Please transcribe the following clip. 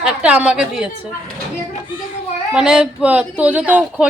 একটা আমাকে দিয়েছে। মানে তোজো তো।